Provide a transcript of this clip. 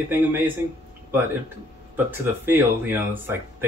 Anything amazing, but to the field, you know, it's like they